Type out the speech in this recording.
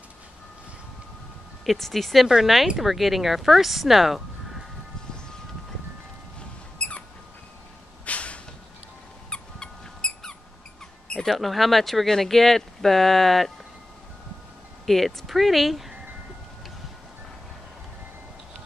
It's December 9th. We're getting our first snow. I don't know how much we're going to get, but it's pretty.